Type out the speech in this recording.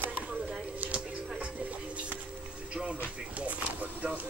Bank holiday, which I think is quite significant. The drama has been watched by dozens.